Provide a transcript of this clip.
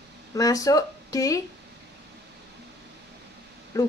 Masuk di